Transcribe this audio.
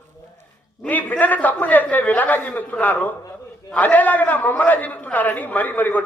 మీ బిడ్డలు తప్పు చేస్తే విలగా జీవిస్తున్నారు, అదేలాగా నా మమ్మల్ని జీవిస్తున్నారని మరీ మరి.